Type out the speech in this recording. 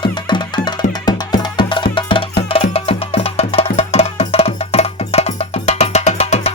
(no speech)